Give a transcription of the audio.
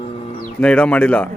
ಇನ್ನ ಇಡ ಮಾಡಿಲ್ಲ.